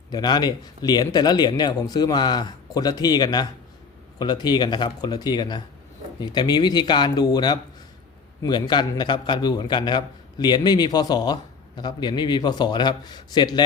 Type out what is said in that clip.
เดี๋ยวนะนี่เหรียญแต่ละเหรียญเนี่ยผมซื้อมาคนละที่กันนะ คนละที่กันนะครับ คนละที่กันนะ นี่แต่มีวิธีการดูนะครับ เหมือนกันนะครับ การดูเหมือนกันนะครับ เหรียญไม่มีพศนะครับ เหรียญไม่มีพศนะครับ เสร็จแล้ว